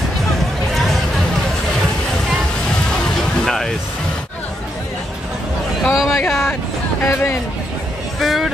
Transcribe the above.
Nice. Oh my God, heaven. Food.